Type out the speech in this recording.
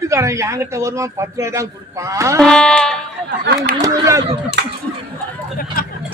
வீட்டுக்காரன் என்கிட்ட வருவான், 10 ரூபா தான் கொடுப்பான். நீ 300 ரூபா கொடு.